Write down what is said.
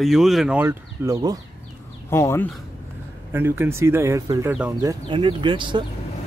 Use Renault logo, horn, and you can see the air filter down there, and it gets